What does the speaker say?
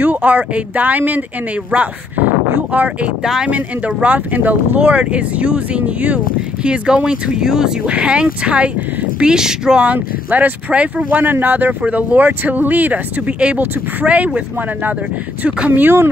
You are a diamond in a rough. You are a diamond in the rough, and the Lord is using you. He is going to use you. Hang tight. Be strong. Let us pray for one another, for the Lord to lead us, to be able to pray with one another, to commune.